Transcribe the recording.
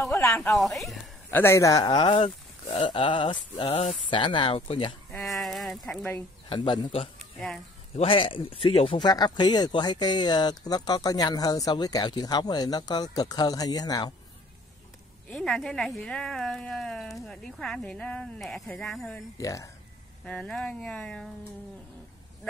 Đâu có làm nổi. Ở đây là ở xã nào cô nhỉ? Thạnh Bình. Thạnh Bình hả cô? Dạ. Cô thấy sử dụng phương pháp áp khí thì cô thấy cái nó có nhanh hơn so với cạo truyền thống này, nó có cực hơn hay như thế nào? Ý là thế này thì nó đi khoan thì nó lẹ thời gian hơn. Dạ. Nó.